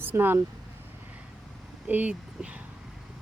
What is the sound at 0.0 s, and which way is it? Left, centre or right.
Speech, right.